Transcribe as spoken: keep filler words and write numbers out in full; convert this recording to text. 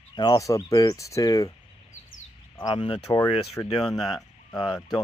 And also boots too. I'm notorious for doing that. Uh, don't